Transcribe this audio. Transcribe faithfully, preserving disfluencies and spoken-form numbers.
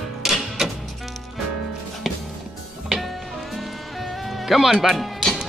Come on, bud.